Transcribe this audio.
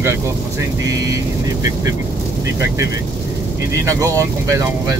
Ko kasi hindi effective eh. Hindi nag-on kung kailan.